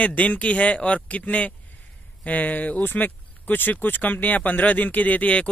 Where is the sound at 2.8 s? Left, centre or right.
Left.